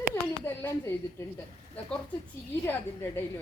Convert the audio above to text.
ഞാൻ ഇതെല്ലാം ചെയ്തിട്ടുണ്ട്. കുറച്ച് ചീര അതിന്റെ ഇടയിൽ.